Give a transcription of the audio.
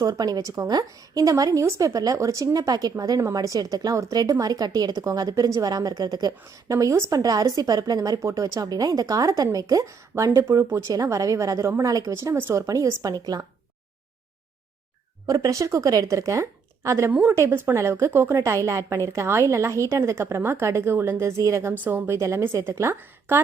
Store பண்ணி வச்சுக்கோங்க. இந்த மாதிரி நியூஸ் பேப்பரில் ஒரு சின்ன பேக்கெட் மாதிரி நம்ம மடிச்சு எடுத்துக்கலாம். ஒரு த்ரெட் மாதிரி கட்டி எடுத்துக்கோங்க, அது பிரிஞ்சு வராமல் இருக்கிறதுக்கு. நம்ம யூஸ் பண்ணுற அரிசி பருப்பில் இந்த மாதிரி போட்டு வச்சோம் அப்படின்னா இந்த காரத்தன்மைக்கு வண்டு புழு பூச்சியெல்லாம் வரவே வராது. ரொம்ப நாளைக்கு வச்சு நம்ம ஸ்டோர் பண்ணி யூஸ் பண்ணிக்கலாம். ஒரு ப்ரெஷர் குக்கர் எடுத்திருக்கேன். அதில் 3 டேபிள் ஸ்பூன் அளவுக்கு coconut oil add பண்ணியிருக்கேன். ஆயில் நல்லா ஹீட் ஆனதுக்கப்புறமா கடுகு, உளுந்து, சீரகம், சோம்பு இதெல்லாமே சேர்த்துக்கலாம்.